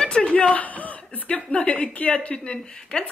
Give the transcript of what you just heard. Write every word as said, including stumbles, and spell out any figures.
Tüte hier. Es gibt neue Ikea-Tüten in ganz